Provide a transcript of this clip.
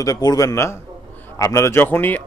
পড়বেন না। আপনারা যখনই